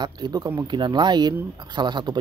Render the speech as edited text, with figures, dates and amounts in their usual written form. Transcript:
Itu kemungkinan lain salah satu.